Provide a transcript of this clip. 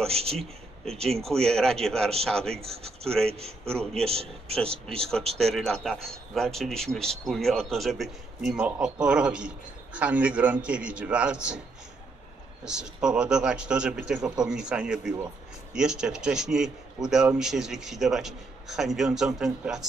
Gości. Dziękuję Radzie Warszawy, w której również przez blisko 4 lata walczyliśmy wspólnie o to, żeby mimo oporowi Hanny Gronkiewicz-Waltz spowodować to, żeby tego pomnika nie było. Jeszcze wcześniej udało mi się zlikwidować hańbiącą ten plac.